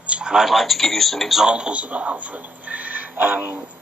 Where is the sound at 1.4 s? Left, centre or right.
Centre; by 3.7 s right.